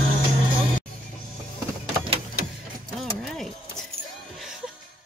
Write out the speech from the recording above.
All right.